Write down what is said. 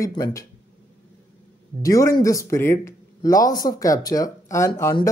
Treatment. During this period, loss of capture and